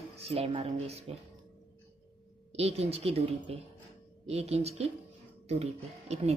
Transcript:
सिलाई मारूंगी इस पर 1 इंच की दूरी पे, 1 इंच की दूरी पे, इतनी।